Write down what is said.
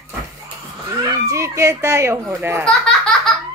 いじけたよ、ほら。